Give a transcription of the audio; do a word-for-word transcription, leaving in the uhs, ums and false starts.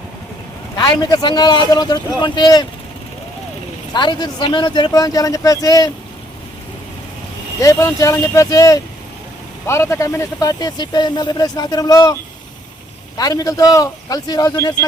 కార్మిక సంఘాల ఆధ్వర్యంలో జరుగుతున్నటువంటి శారీరక సమ్మెను జయప్రదం చేయాలని చెప్పేసి జయప్రదం చేయాలని చెప్పేసి భారత communist party CPIML liberation ఆధ్వర్యంలో కార్మికులతో కలిసి ఈ రోజు నిరసన.